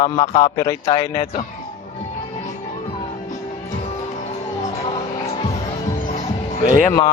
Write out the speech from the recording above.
Ma-copyright tayo nito. Ayan, mga